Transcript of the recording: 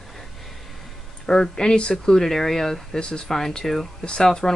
Or any secluded area, this is fine too. The south